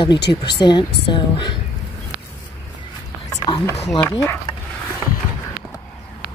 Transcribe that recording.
72%, so let's unplug it.